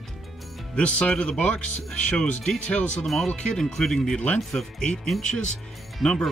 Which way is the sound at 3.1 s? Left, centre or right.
Centre.